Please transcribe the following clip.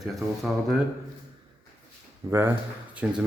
Yataq otağıdır və ikinci.